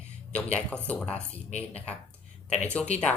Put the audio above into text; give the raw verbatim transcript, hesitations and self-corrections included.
ยกย้ายเข้าสู่ราศีเมษนะครับ แต่ในช่วงที่ดาว